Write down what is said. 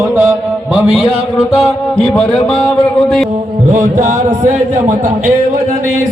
મવિયા કૃતા હિ પરમા પ્રકૃતિ રોચારસે જમત એવ જની.